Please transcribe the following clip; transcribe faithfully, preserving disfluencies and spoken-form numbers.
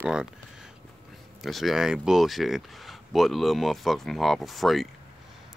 Man. That's why I ain't bullshitting. Bought the little motherfucker from Harbor Freight.